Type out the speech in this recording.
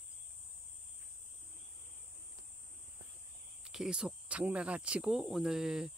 계속 장마가 지고 오늘